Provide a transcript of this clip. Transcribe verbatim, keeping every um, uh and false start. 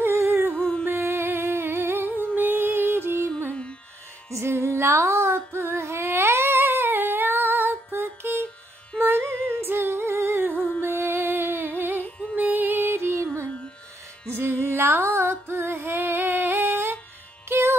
हूँ मैं, मेरी मंजिल आप है, आपकी मंजिल हूँ मैं, मेरी मंजिल आप है। क्यों।